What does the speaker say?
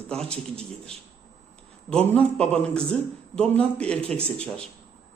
Daha çekici gelir. Dominant babanın kızı dominant bir erkek seçer.